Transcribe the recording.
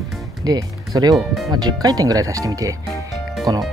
で、それを、10回転ぐらいさせてみて、この